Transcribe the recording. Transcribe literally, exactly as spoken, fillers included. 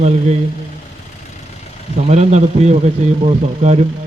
നൽകുകയും സമരം നടത്തുകയും ഒക്കെ ചെയ്യുമ്പോൾ സർക്കാരും.